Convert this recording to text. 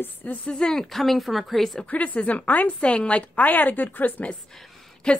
This isn't coming from a place of criticism. I'm saying, like, I had a good Christmas because